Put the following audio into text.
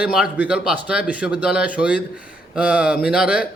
March বিকাল 5টায় বিশ্ববিদ্যালয় শহীদ মিনারে।